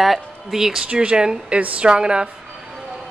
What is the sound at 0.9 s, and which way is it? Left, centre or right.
Speech, right.